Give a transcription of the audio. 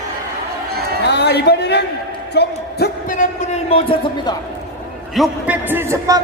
자, 이번에는 좀 특별한 분을 모셨습니다. 670만.